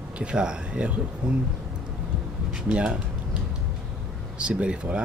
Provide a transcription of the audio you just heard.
Και θα έχουν μια συμπεριφορά.